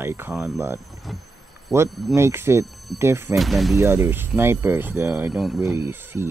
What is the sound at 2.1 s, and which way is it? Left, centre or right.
Speech, right.